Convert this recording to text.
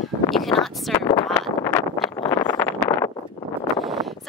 You cannot serve God and money. So